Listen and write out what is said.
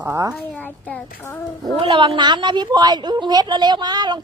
อะไรแต่ก็ อุ้ยระวังน้ำนะพี่พลอยลุงเพชรเร็วๆมาลอง